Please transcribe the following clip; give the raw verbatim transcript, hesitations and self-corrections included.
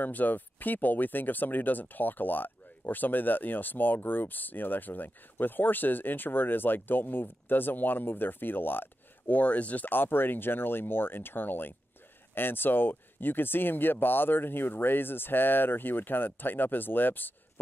Terms of people, we think of somebody who doesn't talk a lot, right. Or somebody that, you know, small groups, you know, that sort of thing. With horses, introverted is like don't move, doesn't want to move their feet a lot, or is just operating generally more internally. And so you could see him get bothered and he would raise his head or he would kind of tighten up his lips.